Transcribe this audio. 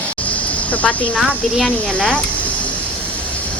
இப்போ பார்த்தீங்கன்னா பிரியாணி இலை.